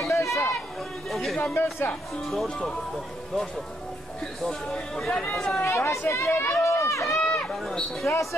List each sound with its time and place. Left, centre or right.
0.1 s a sound: left
1.1 s music: centre
1.4 s speech: left
2.2 s speech: centre
4.4 s speech: centre
5.7 s speech: left
7.1 s run: centre
7.5 s speech: centre